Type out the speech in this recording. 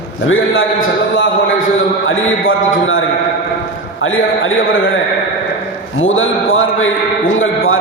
நபிகள் நாயகம் ஸல்லல்லாஹு அலைஹி வஸல்லம் அலியை பார்த்து சொன்னார்கள், அலி அவர்களே, முதல் பார்வை உங்கள் பார்வை.